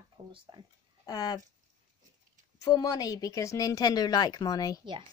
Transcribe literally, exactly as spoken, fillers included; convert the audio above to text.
Pause then. Uh, for money, because Nintendo like money. Yes.